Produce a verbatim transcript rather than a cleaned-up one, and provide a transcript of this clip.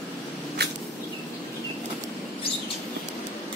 (no speech)